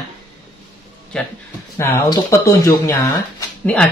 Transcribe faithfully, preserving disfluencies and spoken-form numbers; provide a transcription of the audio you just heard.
Nah, untuk petunjuknya ini ada.